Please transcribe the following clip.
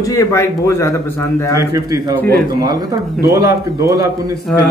मुझे ये बाइक बहुत ज्यादा पसंद है। 350 था, बहुत कमाल का था। 2 लाख 2 लाख 19।